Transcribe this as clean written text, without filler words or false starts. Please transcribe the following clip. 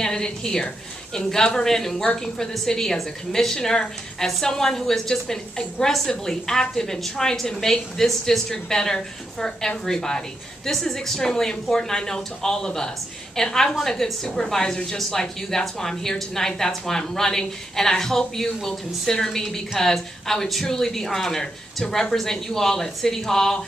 Candidate here in government and working for the city as a commissioner, as someone who has just been aggressively active in trying to make this district better for everybody. This is extremely important, I know, to all of us. And I want a good supervisor just like you. That's why I'm here tonight. That's why I'm running. And I hope you will consider me, because I would truly be honored to represent you all at City Hall.